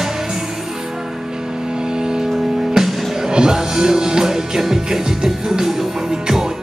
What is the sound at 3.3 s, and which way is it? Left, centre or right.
Music, right.